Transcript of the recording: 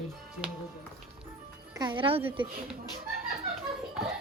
काय राहू दे ते.